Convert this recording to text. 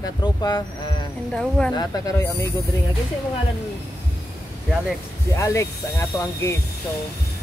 Katropa, Indawan. Nata karoy amigo diri nga kinsa imong ngalan? Si Alex. Si Alex ang ato ang guest. So,